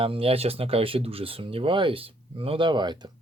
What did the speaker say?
Я, чесно кажучи, дуже сумніваюсь. Ну, давайте.